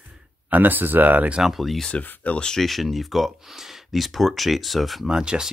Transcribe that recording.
And this is an example of the use of illustration. You've got these portraits of Manchester